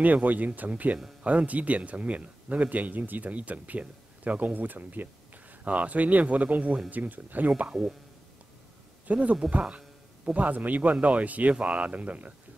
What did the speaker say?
念佛已经成片了，好像集点成面了，那个点已经集成一整片了，叫功夫成片啊。所以念佛的功夫很精纯，很有把握。所以那时候不怕，不怕什么一贯道、邪法啊等等的。